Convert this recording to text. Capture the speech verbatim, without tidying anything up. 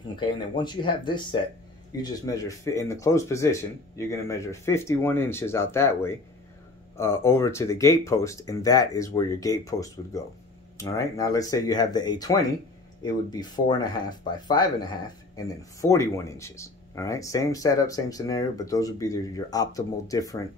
Okay, and then once you have this set, you just measure in the closed position, you're gonna measure fifty-one inches out that way, uh, over to the gate post, and that is where your gate post would go. All right, now let's say you have the A twenty, it would be four and a half by five and a half, and then forty-one inches. All right, same setup, same scenario, but those would be the, your optimal different